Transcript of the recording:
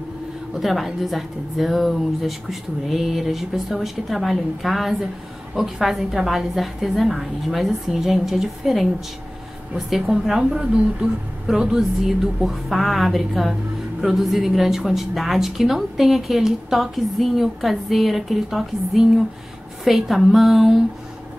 O trabalho dos artesãos, das costureiras, de pessoas que trabalham em casa ou que fazem trabalhos artesanais. Mas assim, gente, é diferente você comprar um produto produzido por fábrica, produzido em grande quantidade, que não tem aquele toquezinho caseiro, aquele toquezinho feito à mão.